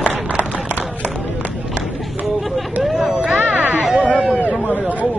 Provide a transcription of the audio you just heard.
What happened to somebody?